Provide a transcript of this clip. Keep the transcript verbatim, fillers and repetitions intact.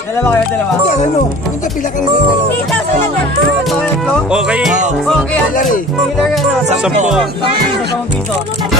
Dalawa kayo, dalawa. Hindi, alam mo. Kung pila ka rin sa dalawa. Tatlo kayo, tatlo? Okay. Okay, Hillary. Hillary, ano? Sampo. Sampung piso, sampung piso.